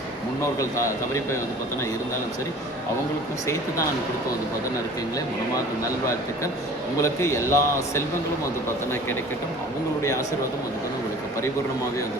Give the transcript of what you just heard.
முன்னோர்கள் தவறி போய் வந்து பார்த்தோன்னா இருந்தாலும் சரி, அவங்களுக்கும் சேர்த்து தான் நான் கொடுக்க வந்து பார்த்தோன்னா இருக்கீங்களே. மனமார்ந்த நல்வாழ்த்துக்கள். உங்களுக்கு எல்லா செல்வங்களும் வந்து பார்த்தோன்னா கிடைக்கட்டும். அவங்களுடைய ஆசீர்வாதம் வந்து பார்த்தோன்னா உங்களுக்கு பரிபூர்ணமாகவே வந்து.